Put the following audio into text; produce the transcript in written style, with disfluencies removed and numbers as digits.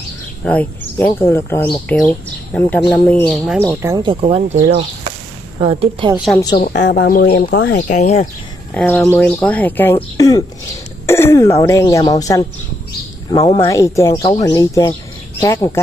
Rồi dán cường lực rồi, 1.550.000, máy màu trắng cho cô bác anh chị luôn. Rồi tiếp theo Samsung A30 em có hai cây ha. A30 em có hai cây màu đen và màu xanh, mẫu mã y chang, cấu hình y chang, khác một cái.